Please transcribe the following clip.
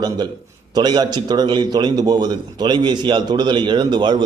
தொலைக்காட்சி தொடர்களில் தொலைந்து போவது, தொலைபேசியால் தொடுதலை இழந்து வாழ்வது.